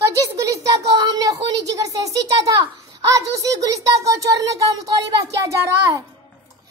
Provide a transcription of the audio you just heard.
तो जिस गुलिस्ता को हमने खूनी जिगर से सींचा था, आज उसी गुलिस्ता को छोड़ने का मुतालबा किया जा रहा है।